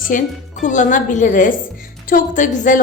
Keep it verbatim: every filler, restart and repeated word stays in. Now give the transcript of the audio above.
İçin kullanabiliriz. Çok da güzel.